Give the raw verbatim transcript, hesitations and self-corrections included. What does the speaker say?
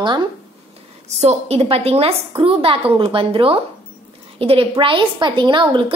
So இது பார்த்தீங்கன்னா screw back உங்களுக்கு வந்துடும். இதோடைய ப்ரைஸ் பார்த்தீங்கன்னா உங்களுக்கு.